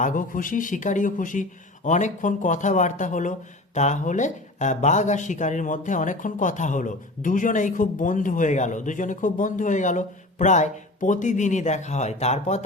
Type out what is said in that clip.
বাঘও খুশি, শিকারিও খুশি। অনেকক্ষণ কথাবার্তা হলো। তাহলে বাঘ আর শিকারির মধ্যে অনেকক্ষণ কথা হলো, দুজনেই খুব বন্ধু হয়ে গেল, দুজনে খুব বন্ধু হয়ে গেল। প্রায় প্রতিদিনই দেখা হয়। তারপর।